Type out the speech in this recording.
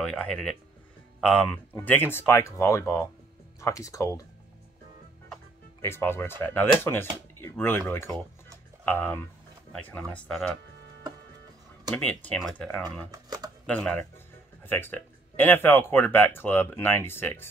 I hated it. Dig and Spike Volleyball. Hockey's cold. Baseball's where it's at. Now this one is really, really cool. I kind of messed that up. Maybe it came like that. I don't know. Doesn't matter. I fixed it. NFL Quarterback Club 96.